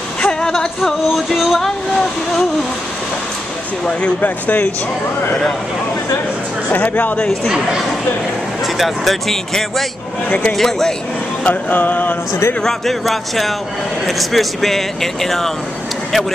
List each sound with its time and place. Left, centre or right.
0.2 s a sound: centre
1.3 s speech: centre
4.2 s music: left
6.7 s music: left
7.4 s speech: centre
8.7 s speech: centre
11.4 s music: left
12.6 s speech: centre